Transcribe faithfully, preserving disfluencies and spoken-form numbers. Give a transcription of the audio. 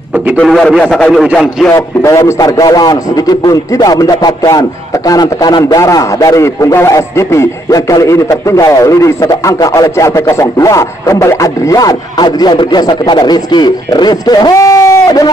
Begitu luar biasa kali ini Ujang Giok di bawah Mister Gawang, sedikit pun tidak mendapatkan tekanan-tekanan darah dari punggawa S D P yang kali ini tertinggal leading satu angka oleh C L P nol dua. Kembali Adrian, Adrian bergeser kepada Rizky, Rizky oh dengan